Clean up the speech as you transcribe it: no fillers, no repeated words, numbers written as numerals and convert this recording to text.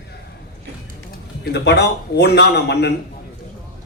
இந்த படம் ஓன்னா நான் மன்னன்.